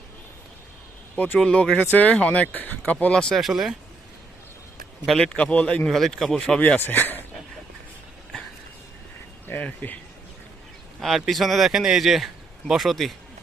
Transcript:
প্রচুর লোক এসেছে, অনেক কাপল আছে আসলে, ভ্যালিড কাপল, ইনভ্যালিড কাপল সবই আছে আর কি। আর পিছনে দেখেন এই যে বসতি।